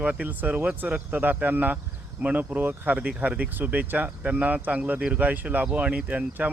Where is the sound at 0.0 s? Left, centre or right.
Right.